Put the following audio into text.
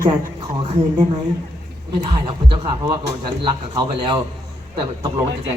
จะขอคืนได้ไหม ไม่ได้แล้วพระเจ้าค่ะเพราะว่ากระหม่อมฉันรักกับเขาไปแล้ว แต่ตกลงจะแต่ง